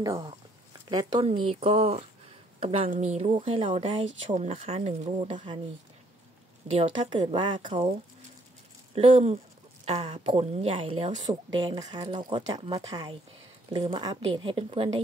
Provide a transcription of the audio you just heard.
ดอก และต้นนี้ก็ กำลังมีลูกให้เราได้ชมนะคะหนึ่งลูกนะคะนี่ เดี๋ยวถ้าเกิดว่าเขา เริ่ม ผลใหญ่แล้วสุกแดงนะคะ เราก็จะมาถ่ายหรือมาอัปเดตให้เพื่อนๆได้